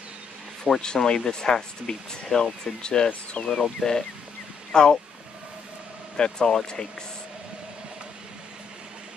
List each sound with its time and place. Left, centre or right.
0.7 s speech: centre
4.7 s speech: centre
6.1 s speech: centre